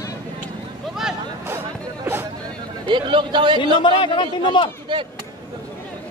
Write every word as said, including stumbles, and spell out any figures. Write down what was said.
एक लोग जाओ, एक तीन नंबर है गगन, तीन नंबर। देख।